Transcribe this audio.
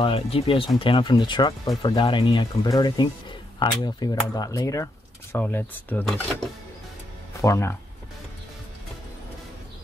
GPS antenna from the truck, but for that I need a converter, I think. I will figure out that later. So let's do this for now.